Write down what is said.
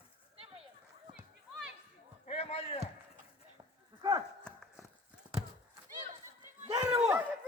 Дерево!